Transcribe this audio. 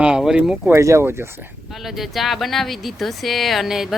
હા, વળી મૂકવાય જવો જશે. હાલો, જો ચા બનાવી દીધો છે અને.